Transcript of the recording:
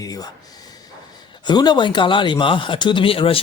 တွေပါ။အခုနောက်ပိုင်းကာလတွေမှာအထူးသဖြင့်ရု